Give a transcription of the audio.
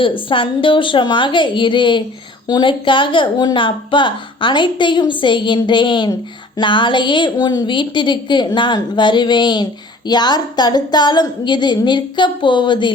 சந்தோஷமாக இரு. உனக்காக உன் அப்பா அனைத்தையும் செய்கின்றேன். நாளையே உன் வீட்டிற்கு நான் வருவேன். யார் தடுத்தாலும் இது நிற்கப் போவதில்லை.